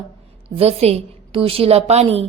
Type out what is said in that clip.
जसे तुळशीला पाणी.